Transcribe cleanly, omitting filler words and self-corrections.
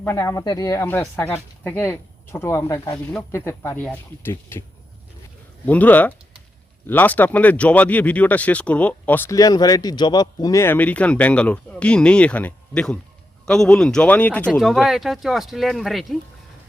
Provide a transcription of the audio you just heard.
মানে আমাদের আমরা সাগার থেকে ছোট আমরা গাছগুলো পেতে পারি আর কি। ঠিক ঠিক। বন্ধুরা, লাস্ট আপনাদের জবা দিয়ে ভিডিওটা শেষ করব। অস্ট্রেলিয়ান ভ্যারাইটি জবা, পুনে, আমেরিকান, ব্যাঙ্গালোর, কি নেই এখানে দেখুন। কাকু বলুন, জবা নিয়ে কিছু বলুন। জবা এটা হচ্ছে অস্ট্রেলিয়ান ভ্যারাইটি।